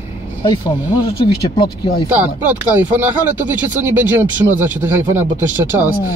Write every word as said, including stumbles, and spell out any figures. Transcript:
iPhony. No rzeczywiście, plotki o iPhone'ach. Tak, plotka o iPhone'ach, ale to wiecie co, nie będziemy przynudzać o tych iPhone'ach, bo to jeszcze czas. No.